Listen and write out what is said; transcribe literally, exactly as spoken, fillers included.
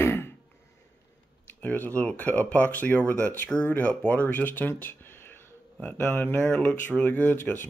There's a little epoxy over that screw to help water resistant. That down in there looks really good. It's got some